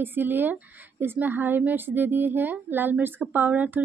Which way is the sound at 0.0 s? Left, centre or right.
Right.